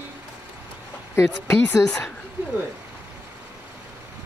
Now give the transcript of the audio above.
It's pieces.